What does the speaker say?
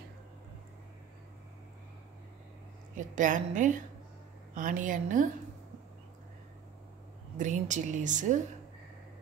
एक पैन में onion, green chillies.